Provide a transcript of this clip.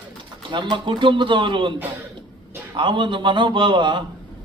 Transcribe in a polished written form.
ನಮ್ಮ ಕುಟುಂಬದವರು ಅಂತ ಆ ಒಂದು ಮನೋಭಾವ.